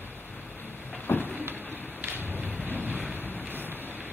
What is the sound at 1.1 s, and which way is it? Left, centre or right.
Vehicle, left.